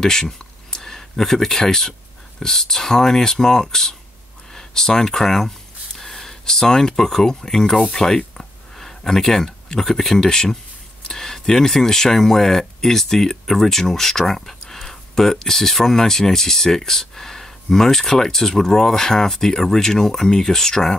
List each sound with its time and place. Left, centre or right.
0.0 s speech: centre